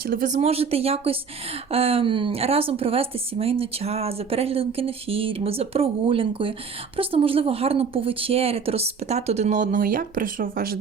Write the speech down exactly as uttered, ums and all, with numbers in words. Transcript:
Ви зможете якось ем, разом провести сімейний час за переглядом кінофільму, за прогулянкою, просто, можливо, гарно повечеряти, розпитати один одного, як пройшов ваш.